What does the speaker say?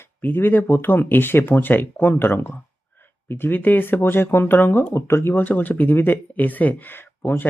পৃথিবীতে প্রথম এসে পৌঁছায় কোন তরঙ্গ? পৃথিবীতে এসে পৌঁছায় কোন তরঙ্গ? উত্তর কি বলছে? বলছে পৃথিবীতে এসে পৌঁছায়।